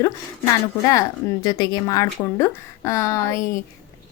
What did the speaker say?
ನಾನು ಕೂಡ ಜೊತೆಗೆ ಮಾಡಿಕೊಂಡು ಈ.